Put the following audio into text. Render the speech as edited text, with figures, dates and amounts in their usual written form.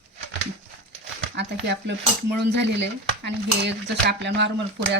आता हे आपलं पीठ मळून झालेलं आहे आणि हे एक जसं आपल्या नॉर्मल पुऱ्या.